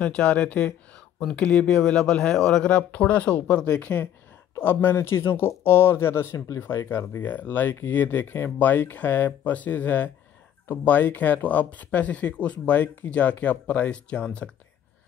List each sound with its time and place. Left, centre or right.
0.0 s speech: centre
4.6 s speech: left
6.3 s speech: left; by 14.5 s centre